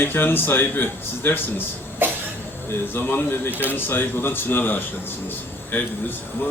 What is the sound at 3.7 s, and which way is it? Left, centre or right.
A man's voice, left.